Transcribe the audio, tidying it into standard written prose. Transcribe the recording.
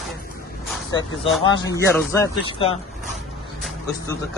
Всякі зауваження, є розеточка. Ось тут така.